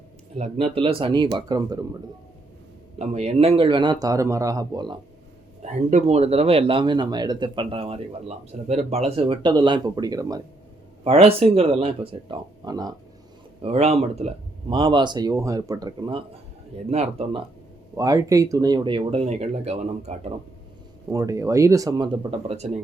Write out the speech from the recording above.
லக்னத்தில் சனி வக்ரம் பெறும் பொழுது நம்ம எண்ணங்கள் வேணால் தாறுமாறாக போகலாம். 2-3 தடவை எல்லாமே நம்ம எடுத்து பண்ணுற மாதிரி வரலாம். சில பேர் பழசு விட்டதெல்லாம் இப்போ பிடிக்கிற மாதிரி, பழசுங்கிறதெல்லாம் இப்போ செட் ஆகும். ஆனால் 7ஆம் இடத்துல அமாவாசை யோகம் ஏற்பட்டிருக்குன்னா என்ன அர்த்தம்னா, வாழ்க்கை துணையுடைய உடல்நிலைகளில் கவனம் காட்டணும். உங்களுடைய வயிறு சம்மந்தப்பட்ட பிரச்சனைகள்.